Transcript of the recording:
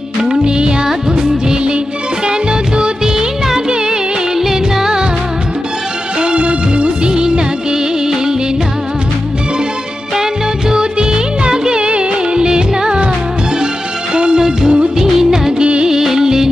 মনে আগুন জ্বেলে কেন দুদিন আগে এলে না, কেন দুদিন আগে এলে না, কেন দুদিন আগে এলে না, কেন দুদিন আগে এলে।